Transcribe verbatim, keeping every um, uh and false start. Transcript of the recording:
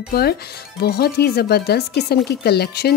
पर बहुत ही ज़बरदस्त किस्म की कलेक्शन।